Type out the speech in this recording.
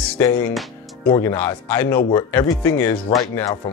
Staying organized. I know where everything is right now from